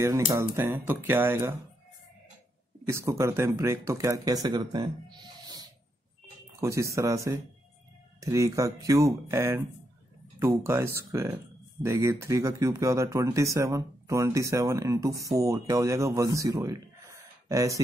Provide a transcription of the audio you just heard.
निकालते हैं तो क्या आएगा, इसको करते हैं ब्रेक, तो क्या कैसे करते हैं, कुछ इस तरह से 3 का क्यूब एंड 2 का स्क्वायर। देखिए 3 का क्यूब क्या होता है 27, 27 इंटू 4 क्या हो जाएगा 108। ऐसे।